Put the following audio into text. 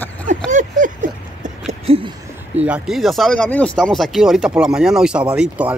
Y aquí, ya saben, amigos, estamos aquí ahorita por la mañana, hoy sabadito.